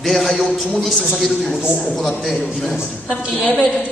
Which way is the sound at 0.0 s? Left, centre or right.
Centre.